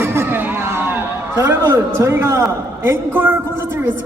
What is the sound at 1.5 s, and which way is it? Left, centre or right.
A man's voice, right.